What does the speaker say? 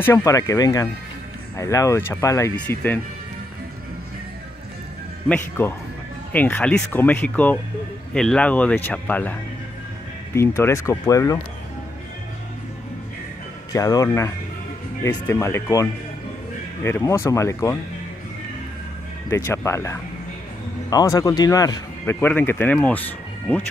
Para que vengan al lago de Chapala y visiten México, en Jalisco, México, el lago de Chapala, pintoresco pueblo que adorna este malecón, hermoso malecón de Chapala. Vamos a continuar. Recuerden que tenemos mucho.